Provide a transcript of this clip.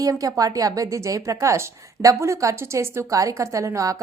DMK party అభ్యర్థి జయప్రకాష్ డబ్బులు ఖర్చు చేస్తూ కార్యకర్తలను.